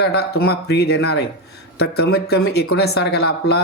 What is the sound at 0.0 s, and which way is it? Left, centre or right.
Speech, left.